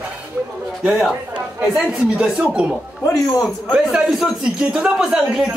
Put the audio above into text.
Yaya, eza intimidation comment? What do you want? Pesa biso ticket, toza mposa anglais.